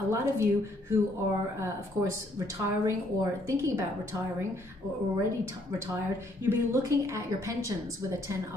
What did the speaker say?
A lot of you who are, of course, retiring or thinking about retiring or already retired, you'll be looking at your pensions with a 10